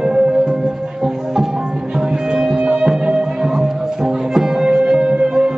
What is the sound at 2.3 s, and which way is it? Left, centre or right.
Music, centre.